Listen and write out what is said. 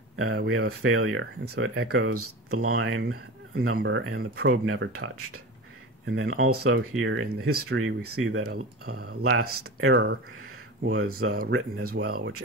We have a failure, and so it echoes the line number and the probe never touched. And then also here in the history, we see that a last error was written as well, which